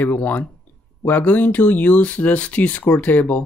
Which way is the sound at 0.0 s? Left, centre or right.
Left.